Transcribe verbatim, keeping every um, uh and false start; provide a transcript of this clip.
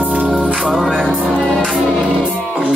For me.